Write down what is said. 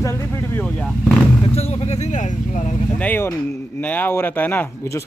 जल्दी फिट भी हो गया। कच्चा हुआ फिर कैसे नहीं ला रहा? नहीं, वो नया वो रहता है ना जो।